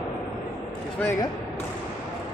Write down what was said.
चष्मा आहे का?